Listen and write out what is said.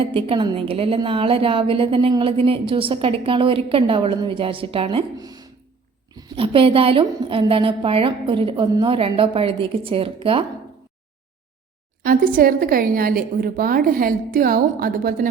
എത്തിക്കണമെന്നെങ്കിൽ, അല്ലെ നാളെ രാവിലെ തന്നെ നിങ്ങളിതിന് ജ്യൂസൊക്കെ അടിക്കാനുള്ള ഒരുക്കം ഉണ്ടാവുള്ളൂ എന്ന് വിചാരിച്ചിട്ടാണ്. അപ്പോൾ ഏതായാലും എന്താണ് പഴം ഒരു ഒന്നോ രണ്ടോ പഴത്തേക്ക് ചേർക്കുക. അത് ചേർത്ത് കഴിഞ്ഞാൽ ഒരുപാട് ഹെൽത്തി ആവും. അതുപോലെ തന്നെ.